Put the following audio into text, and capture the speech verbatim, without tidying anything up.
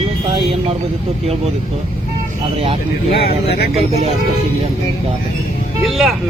ನೀವು ಸಹ ಏನು ಮಾಡ್ಬೋದಿತ್ತು, ಕೇಳ್ಬೋದಿತ್ತು. ಆದ್ರೆ ಯಾಕೆ ನೀವು ಕೇಳೋದು? ಬೆಂಬಲ ಬೆಲೆ ಅಷ್ಟೇ ಸಿಗಲಿ ಅಂತ ಕೇಳಾಕತ್ತೀರಿ. ಇಲ್ಲ.